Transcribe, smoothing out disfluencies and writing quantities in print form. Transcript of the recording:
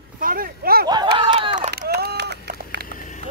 Vào đi.